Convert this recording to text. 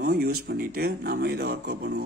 Use பண்ணிவிட்டு நாம் இதை ஒர்க் அவுட் பண்ணுவோம்.